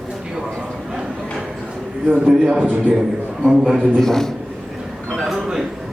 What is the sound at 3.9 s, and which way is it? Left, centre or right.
Speech, centre.